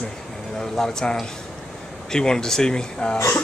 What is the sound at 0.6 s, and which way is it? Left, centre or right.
Speech, centre.